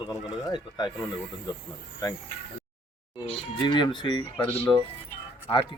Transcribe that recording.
అనుగుణంగా ఇక్కడ కార్యక్రమం నిర్వహించడం జరుగుతుంది. Thank you. GVMC పరిధిలో.